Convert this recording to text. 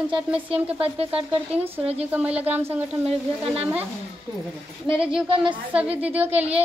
पंचायत में सीएम के पद पर कार्य करती हूँ। सूरज जीविका महिला ग्राम संगठन मेरे भैया का नाम है। मेरे जीविका में सभी दीदियों के लिए।